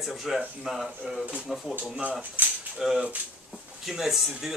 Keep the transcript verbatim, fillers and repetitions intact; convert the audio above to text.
Вже на, тут на фото на кінець.